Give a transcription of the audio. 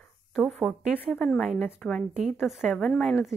तो 47 माइनस 20, तो 7 माइनस।